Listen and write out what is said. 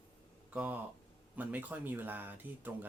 ก็มันไม่ค่อยมีเวลาที่ตรงกัน